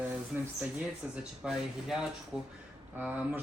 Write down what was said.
З ним стається, зачіпає гілячку.